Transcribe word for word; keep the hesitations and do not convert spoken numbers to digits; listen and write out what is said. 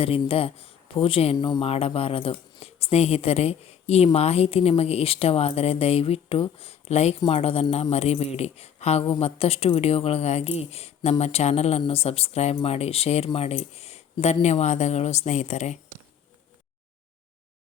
ರಿಂದ ಪೂಜೆಯನ್ನು ಮಾಡಬಾರದು. ಸ್ನೇಹಿತರೆ, ಈ ಮಾಹಿತಿ ನಿಮಗೆ ಇಷ್ಟವಾದರೆ ದಯವಿಟ್ಟು ಲೈಕ್ ಮಾಡೋದನ್ನು ಮರಿಬೇಡಿ ಹಾಗೂ ಮತ್ತಷ್ಟು ವಿಡಿಯೋಗಳಿಗಾಗಿ ನಮ್ಮ ಚಾನಲನ್ನು ಸಬ್ಸ್ಕ್ರೈಬ್ ಮಾಡಿ, ಶೇರ್ ಮಾಡಿ. ಧನ್ಯವಾದಗಳು ಸ್ನೇಹಿತರೆ.